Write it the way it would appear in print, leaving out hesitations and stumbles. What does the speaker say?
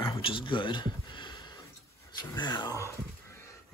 Which is good. So now.